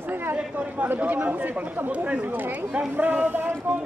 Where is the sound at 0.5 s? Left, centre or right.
Right.